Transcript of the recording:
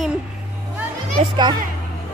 This guy.